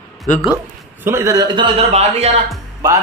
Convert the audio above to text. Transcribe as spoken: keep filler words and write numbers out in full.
गुग्गू सुनो, इधर इधर इधर, बाहर नहीं जाना, बाहर।